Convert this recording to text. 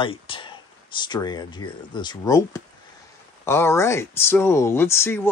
Right strand here, this rope. All right, so let's see what